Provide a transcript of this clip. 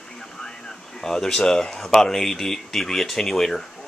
There's about an 80 dB attenuator.